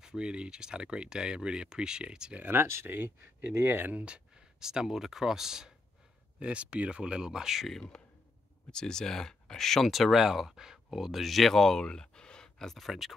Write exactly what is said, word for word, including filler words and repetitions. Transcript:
Really just had a great day and really appreciated it. And actually, in the end, stumbled across this beautiful little mushroom, which is a, a chanterelle, or the girolles, as the French call it.